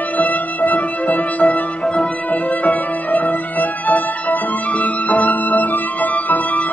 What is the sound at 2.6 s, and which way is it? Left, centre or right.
Music, left.